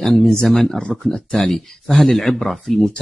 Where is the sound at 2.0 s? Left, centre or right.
Centre.